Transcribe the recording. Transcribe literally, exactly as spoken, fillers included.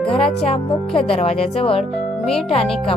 घराच्या मुख्य दरवाजाजवळ मीठ आणि.